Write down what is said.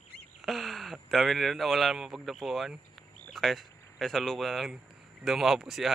Dami na rin, wala namang pagdapuan. Kaya sa lupa na lang dumapo si.